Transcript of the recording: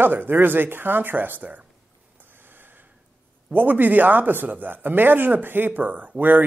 Other. There is a contrast there. What would be the opposite of that? Imagine a paper where